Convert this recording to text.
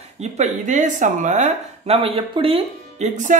இப்போ இதே சம்ம நம்ம எப்படி எக்ஸாக்ட்